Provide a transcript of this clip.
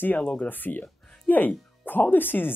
Sialografia. E aí, qual desses